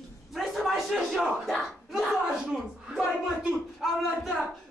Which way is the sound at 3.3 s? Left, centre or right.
Centre.